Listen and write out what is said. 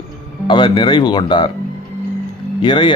அவர் நிறைவு கொண்டார். இறை